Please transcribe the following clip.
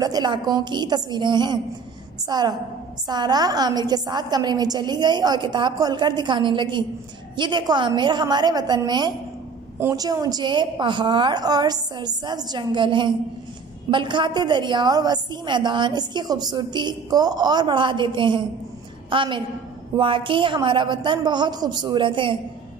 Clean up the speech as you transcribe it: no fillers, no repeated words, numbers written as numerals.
इलाकों की तस्वीरें हैं। सारा आमिर के साथ कमरे में चली गई और किताब खोलकर दिखाने लगी। ये देखो आमिर, हमारे वतन में ऊंचे ऊंचे पहाड़ और सरसब्ज़ जंगल हैं। बलखाते दरिया और वसी मैदान इसकी खूबसूरती को और बढ़ा देते हैं। आमिर, वाकई हमारा वतन बहुत खूबसूरत है।